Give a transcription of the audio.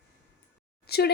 చూడండి.